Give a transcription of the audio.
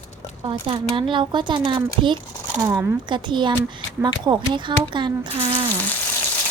ต่อจากนั้นเราก็จะนำพริกหอมกระเทียมมาโขลกให้เข้ากันค่ะ